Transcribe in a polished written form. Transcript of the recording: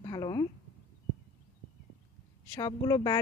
ভালো। সবগুলো।